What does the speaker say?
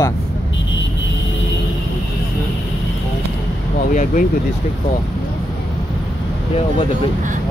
Well, we are going to District 4. Here over the bridge.